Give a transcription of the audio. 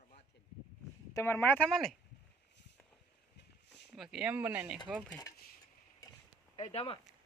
તમારા માથામાં લે, બાકી એમ બનાવી નાખો ભાઈ. એ દામા.